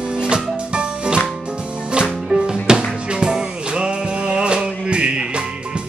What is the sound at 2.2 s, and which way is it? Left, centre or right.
Music, centre.